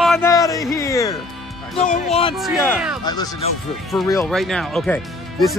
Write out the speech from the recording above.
On out of here. No one wants you. All right, listen, no, for real, right now. Okay, this